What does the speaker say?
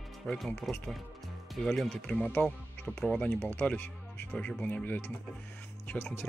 Поэтому просто изолентой примотал, чтобы провода не болтались. То есть это вообще было не обязательно. Сейчас на